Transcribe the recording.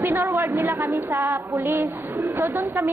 Pinorward nila kami sa pulis. So doon kami.